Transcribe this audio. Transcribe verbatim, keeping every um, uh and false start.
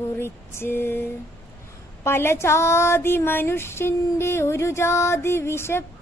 കുറിച്ച്. പല ജാതി മനുഷ്യന്റെ ഒരു ജാതി വിശ.